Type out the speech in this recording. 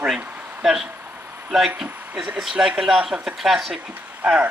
That, like, it's like a lot of the classic art.